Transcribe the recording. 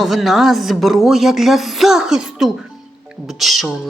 Основна зброя для захисту. Бджола.